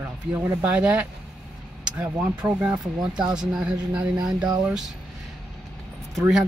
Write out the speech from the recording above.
If you don't want to buy that, I have one program for $1,999, 300.